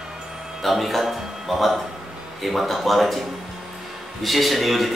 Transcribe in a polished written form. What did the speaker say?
ධම්මිකත් මමත් හේමන්ත අප්පුආරච්චිත් විශේෂ නියෝජිත.